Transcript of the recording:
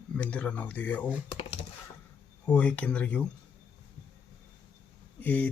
बिंदूला नाव देऊया ओ. ओ हे केंद्र घेऊ. ए.